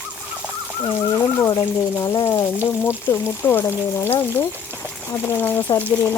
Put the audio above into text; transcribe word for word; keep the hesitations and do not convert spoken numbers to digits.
எலும்பு உடஞ்சதுனால வந்து முட்டு முட்டு உடஞ்சதுனால வந்து அப்புறம் நாங்கள் சர்ஜரியெல்லாம்.